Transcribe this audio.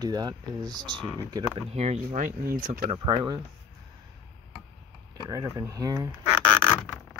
Do that is to get up in here. You might need something to pry with. Get right up in here.